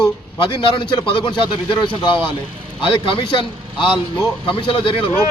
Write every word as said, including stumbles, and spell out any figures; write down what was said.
పదిన్నర నుంచి పదకొండు శాతం రిజర్వేషన్ రావాలి. అదే కమిషన్ ఆ లో కమిషన్లో జరిగిన లో.